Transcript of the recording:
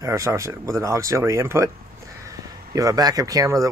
or sorry, with an auxiliary input. You have a backup camera that